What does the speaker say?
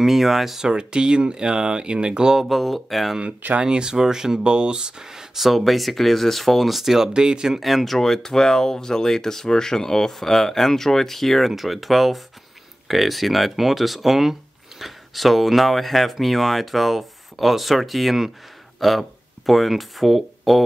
MIUI 13 in the global and Chinese version both. So basically this phone is still updating Android 12, the latest version of Android here, Android 12. Okay, you see night mode is on. So now I have MIUI 12 or 13.4.